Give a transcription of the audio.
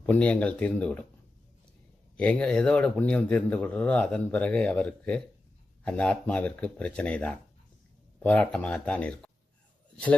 புண்ணியங்கள் தீர்ந்துவிடும். எதோட புண்ணியம் தீர்ந்து விடுறதோ அதன் பிறகு அவருக்கு அந்த ஆத்மாவிற்கு பிரச்சனை தான், போராட்டமாகத்தான் இருக்கும். சில.